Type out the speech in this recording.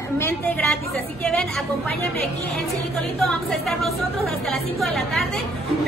Gratis, así que ven, acompáñame aquí en Chilito Lindo. Vamos a estar nosotros hasta las 5 de la tarde.